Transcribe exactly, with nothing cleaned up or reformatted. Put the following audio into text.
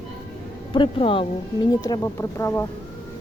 Приправу. Мені треба приправа.